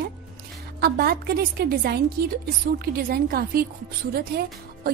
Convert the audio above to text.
अब बात करें इसके डिज़ाइन की, तो इस सूट की डिज़ाइन काफ़ी खूबसूरत है और।